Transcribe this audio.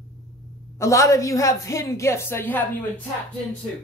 A lot of you have hidden gifts that you haven't even tapped into.